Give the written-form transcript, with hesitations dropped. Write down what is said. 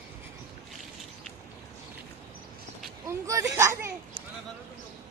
उनको दिखा दे।